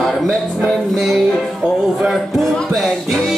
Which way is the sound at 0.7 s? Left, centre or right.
Centre.